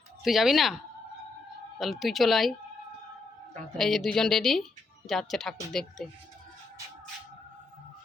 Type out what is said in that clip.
তুই যাবি না? তাহলে তুই চলে আয়। এই যে দুজন রেডি যাচ্ছে ঠাকুর দেখতে।